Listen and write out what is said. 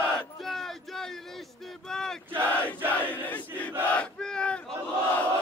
جاي جاي الاشتباك، جاي جاي الاشتباك. الله.